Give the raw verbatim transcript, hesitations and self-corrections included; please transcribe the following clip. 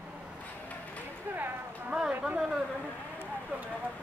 అమ్మా, ఇబ్బంది లేదు, రండి.